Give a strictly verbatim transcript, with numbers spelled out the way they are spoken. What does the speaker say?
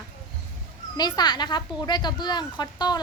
ในสระนะคะ ปูด้วยกระเบื้องคอตโต้